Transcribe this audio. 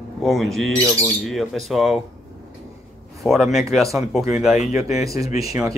Bom dia, pessoal. Fora a minha criação de porquinho da Índia, eu tenho esses bichinhos aqui.